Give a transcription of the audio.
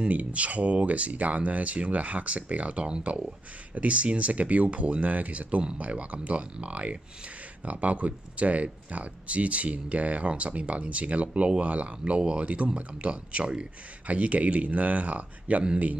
年初嘅時間呢，始終都係黑色比較當道。一啲鮮色嘅錶盤呢，其實都唔係話咁多人買嘅。啊，包括即係之前嘅可能10年8年前嘅綠勞啊、藍勞啊嗰啲，都唔係咁多人追。係呢幾年呢，嚇，15年。